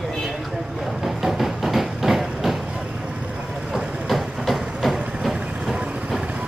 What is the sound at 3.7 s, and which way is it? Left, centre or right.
Vehicle, centre.